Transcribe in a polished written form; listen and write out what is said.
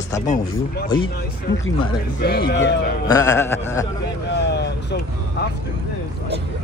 Tá bom, viu? Olha, que maravilha.